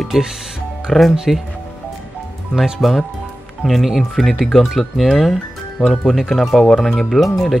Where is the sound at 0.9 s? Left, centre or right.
Centre.